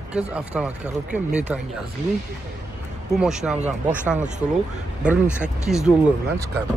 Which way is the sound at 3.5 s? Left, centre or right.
Centre.